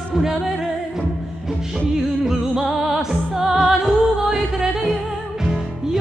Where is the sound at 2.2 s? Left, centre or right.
Centre.